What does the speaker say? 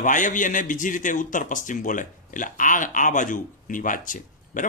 વાયવ્યને બીજી રીતે ઉત્તર પશ્ચિમ બોલાય, એટલે આ બાજુની વાત છે, બરાબર.